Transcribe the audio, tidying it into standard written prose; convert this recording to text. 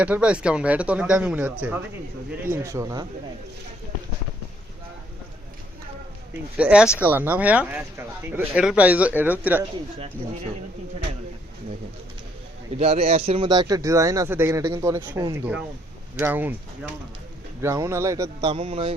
এটার প্রাইস কেমন ভাই? এটা তো অনেক দামি মনে হচ্ছে। 300 না? এটা অ্যাশ কালার না ভাইয়া? এটার প্রাইস এটাও 300। দেখেন, এটা আর অ্যাশের মধ্যে একটা ডিজাইন আছে, দেখেন এটা কিন্তু অনেক সুন্দর। গ্রাউন্ড আলা, এটার দামও মনে হয়।